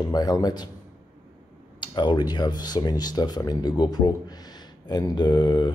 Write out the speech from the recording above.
On my helmet, I already have so many stuff. I mean, the GoPro and the